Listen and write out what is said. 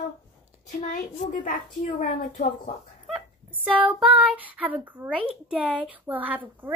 Tonight we'll get back to you around like 12 o'clock. Yep. So bye. Have a great day. We'll have a great